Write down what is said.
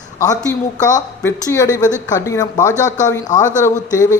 அதிமுக வெற்றியடைவது கடினம். பாஜகவின் ஆதரவு தேவை.